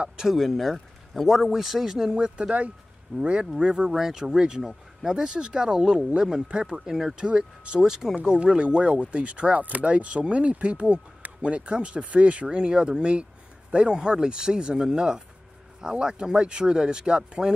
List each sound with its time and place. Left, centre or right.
0.3 s a man's voice: centre
8.2 s speech: right